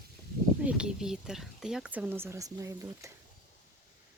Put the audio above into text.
Ну, який вітер. Та як це воно зараз має бути?